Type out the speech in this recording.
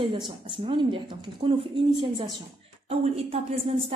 اسمعوني مليح. Donc نكونوا في initialisation، أول étape لازم.